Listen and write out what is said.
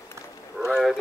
Right.